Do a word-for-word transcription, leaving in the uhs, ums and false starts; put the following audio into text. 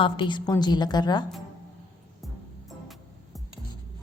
Half tea spoon జీలకర్ర.